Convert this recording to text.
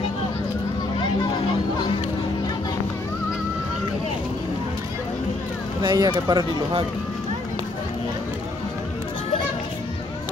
Naiya kay para di luhag.